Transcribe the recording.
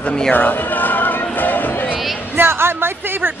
The mural. Now, my favorite